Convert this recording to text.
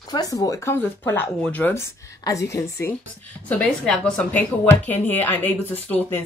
First of all, it comes with pull-out wardrobes, as you can see. So basically, I've got some paperwork in here. I'm able to store things.